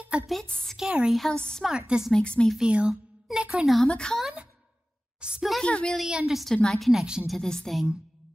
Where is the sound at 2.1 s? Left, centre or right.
Centre.